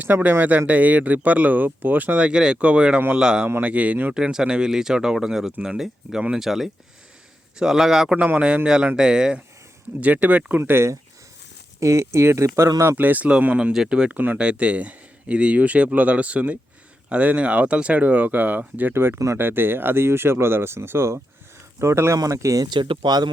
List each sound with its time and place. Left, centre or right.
0.0 s speech: right
4.1 s a man's voice: centre
8.1 s speech: centre
10.6 s speech: right
13.0 s speech: right
18.9 s speech: right
22.6 s speech: right